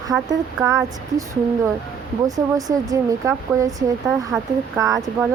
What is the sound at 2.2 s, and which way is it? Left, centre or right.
Speech, centre.